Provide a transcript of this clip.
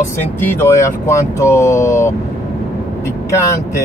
Ho sentito, è alquanto piccante.